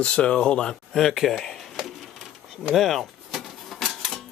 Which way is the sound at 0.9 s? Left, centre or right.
Centre.